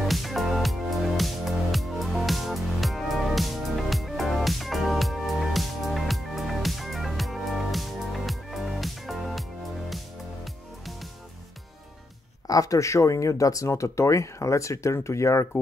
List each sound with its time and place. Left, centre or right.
0.0 s music: centre
12.4 s speech: left